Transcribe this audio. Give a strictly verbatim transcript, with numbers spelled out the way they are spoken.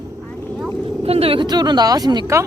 아니요. 근데 왜 그쪽으로 나가십니까?